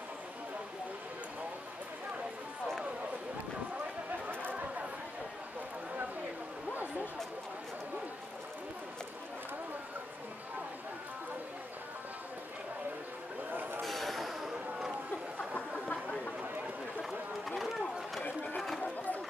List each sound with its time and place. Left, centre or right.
4.1 s a sound: right
13.5 s vehicle: right
13.8 s a sound: centre
15.9 s chatter: left
17.0 s run: centre
18.8 s chatter: left